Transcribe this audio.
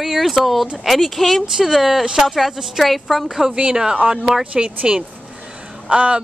Years old, and he came to the shelter as a stray from Covina on March 18th.